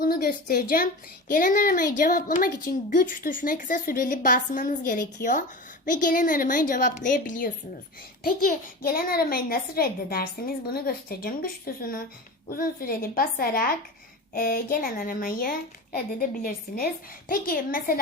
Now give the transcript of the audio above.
Bunu göstereceğim. Gelen aramayı cevaplamak için güç tuşuna kısa süreli basmanız gerekiyor ve gelen aramayı cevaplayabiliyorsunuz. Peki gelen aramayı nasıl reddedersiniz? Bunu göstereceğim. Güç tuşunu uzun süreli basarak gelen aramayı reddedebilirsiniz. Peki mesela